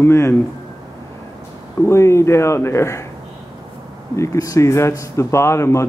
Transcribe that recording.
In way down there, you can see that's the bottom of